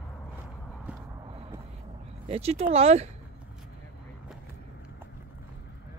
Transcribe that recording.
Để chỉ cho lại.